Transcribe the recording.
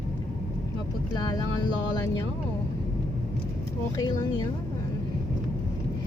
Maputla lang ang lola nyo. Okay lang yan.